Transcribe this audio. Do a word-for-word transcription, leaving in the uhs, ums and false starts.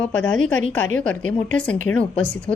पदाधिकारी, कार्यकर्ते मोठ्या संख्येने उपस्थित होते.